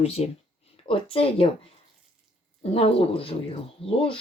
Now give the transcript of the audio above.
Друзі, оце я наложую.